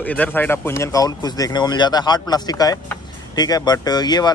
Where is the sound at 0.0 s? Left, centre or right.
Centre.